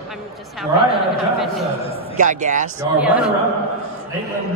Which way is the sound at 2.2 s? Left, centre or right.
Centre.